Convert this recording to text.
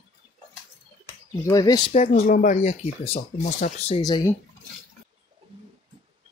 A gente vai ver se pega uns lambari aqui, pessoal, pra mostrar pra vocês aí.